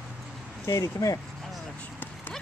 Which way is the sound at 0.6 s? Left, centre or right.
Left.